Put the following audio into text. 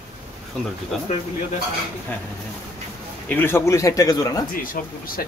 সুন্দর জুতা না? হ্যাঁ হ্যাঁ হ্যাঁ, এগুলি সবগুলি 60 টাকা জোড়া না? জি, সবগুলো 60।